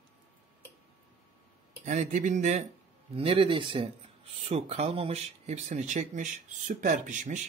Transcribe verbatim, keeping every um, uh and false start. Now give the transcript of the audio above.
Yani dibinde neredeyse su kalmamış. Hepsini çekmiş. Süper pişmiş.